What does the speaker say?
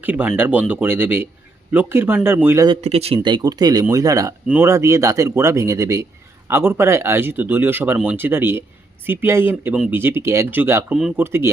লক্ষ্মীর ভাণ্ডার বন্ধ করে দেবে। লক্ষ্মীর ভাণ্ডার মহিলাদের থেকে ছিনতাই করতে এলে মহিলারা নোড়া দিয়ে দাঁতের গোড়া ভেঙে দেবে। আগরপাড়ায় আয়োজিত দলীয় সভার মঞ্চে দাঁড়িয়ে সিপিআইএম এবং বিজেপিকে একযোগে আক্রমণ করতে গিয়ে।